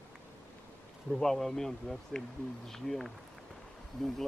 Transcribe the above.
Provavelmente deve ser do degelo de um.